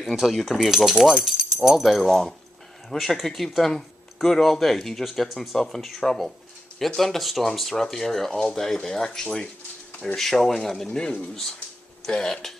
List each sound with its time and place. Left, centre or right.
0.0 s speech: centre
10.9 s speech: centre